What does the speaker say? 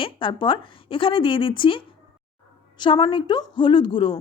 তারপর এখানে দিয়ে দিচ্ছি সামান্য একটু হলুদ গুঁড়ো।